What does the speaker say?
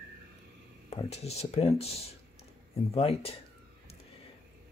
Participants, invite.